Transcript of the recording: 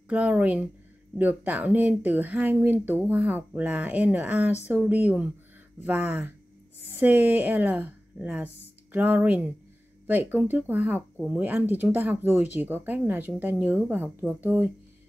Chlorine được tạo nên từ hai nguyên tố hóa học là Na sodium và Cl là chlorine. Vậy công thức hóa học của muối ăn thì chúng ta học rồi, chỉ có cách là chúng ta nhớ và học thuộc thôi.